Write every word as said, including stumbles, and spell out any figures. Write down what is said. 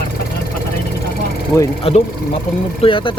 Pataray na kita ko. Uy, ado, mapunod to yata.